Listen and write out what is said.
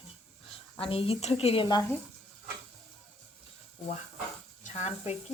आणि इथं केलेलं आहे. वा, छानपैकी.